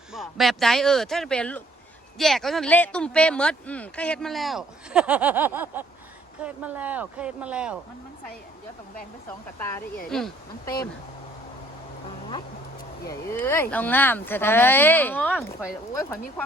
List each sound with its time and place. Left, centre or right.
0.1 s speech: centre
9.6 s speech: centre
13.3 s speech: centre